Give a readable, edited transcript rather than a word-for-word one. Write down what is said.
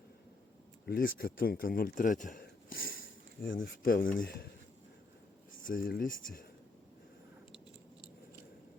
Ліска тонка 0,3. Я не впевнений в цій лісці.